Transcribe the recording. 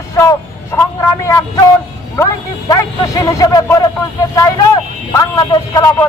সংগ্রামী একজন নৈতিক দায়িত্বশীল হিসেবে গড়ে তুলতে চাইলে বাংলাদেশ খেলাফত।